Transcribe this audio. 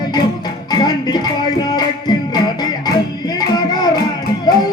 கண்டிப்பாய் நடக்கின்றது அல்லி மகாராணி.